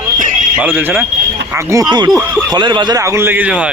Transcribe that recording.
ভালো চলছে না? আগুন, ফলের বাজারে আগুন লেগেছে ভাই।